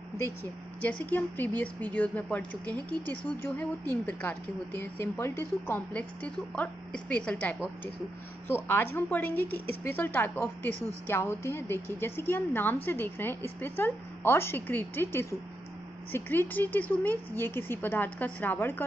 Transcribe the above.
देखिए, जैसे कि हम प्रीवियस वीडियोस में पढ़ चुके हैं कि टिश्यूज जो है वो तीन प्रकार के होते हैं, simple tissue, complex tissue और special type of tissue. So आज हम पढ़ेंगे कि special type of tissues क्या होते हैं। देखिए, जैसे कि हम नाम से देख रहे हैं, स्पेशल और secretory tissue. Secretory tissue में ये किसी पदार्थ का स्रावण।